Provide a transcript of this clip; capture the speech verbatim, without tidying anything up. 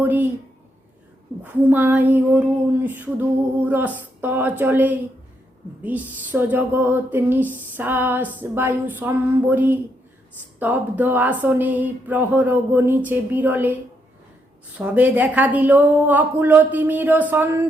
ঘুমাই অরুণ সুদূর অস্ত চলে, বিশ্বজগৎ নিঃশ্বাস বায়ু সম্বরী, স্তব্ধ আসনে প্রহর গণিছে বিরলে। সবে দেখা দিল অকুল তিমির।